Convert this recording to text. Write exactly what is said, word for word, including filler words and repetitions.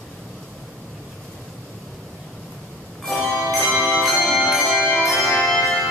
(no speech)